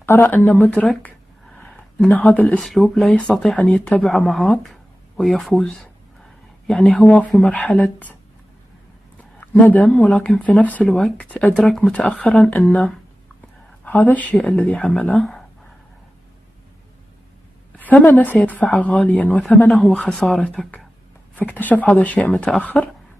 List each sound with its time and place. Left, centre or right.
0.0 s speech: left
2.0 s speech: left
2.6 s speech: centre
4.1 s speech: centre
6.7 s speech: left
9.4 s speech: left
9.8 s speech: centre; by 10.9 s left
10.9 s speech: centre
11.1 s speech: centre
11.5 s speech: centre
11.9 s speech: centre
13.8 s speech: left; by 15.4 s centre
17.7 s speech: left